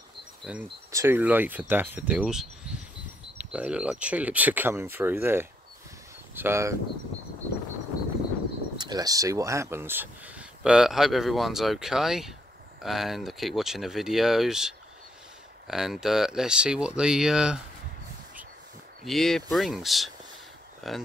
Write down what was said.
And too late for daffodils, but they look like tulips are coming through there. So let's see what happens. But hope everyone's okay, and keep watching the videos, and let's see what the year brings. And